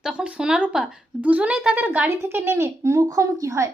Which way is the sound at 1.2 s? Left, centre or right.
Right.